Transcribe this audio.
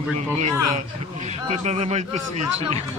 Тут треба мати посвідчення.